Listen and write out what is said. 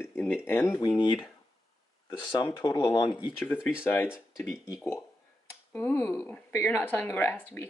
In the end, we need the sum total along each of the three sides to be equal. Ooh, but you're not telling me what it has to be.